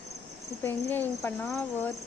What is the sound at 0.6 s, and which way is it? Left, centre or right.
Speech, centre.